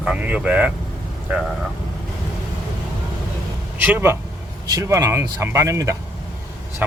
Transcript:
강유배. 자, 7번. 7번은 3반입니다.